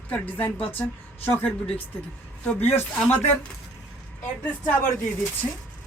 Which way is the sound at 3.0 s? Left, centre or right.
Left.